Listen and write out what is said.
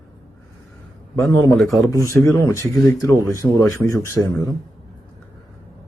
Ben normalde karpuzu seviyorum ama çekirdekleri olduğu için uğraşmayı çok sevmiyorum.